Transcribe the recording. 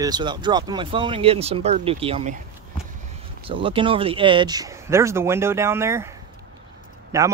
Do this without dropping my phone and getting some bird dookie on me. So looking over the edge, there's the window down there. Now I'm